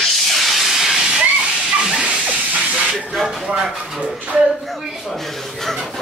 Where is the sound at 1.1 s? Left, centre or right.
Centre.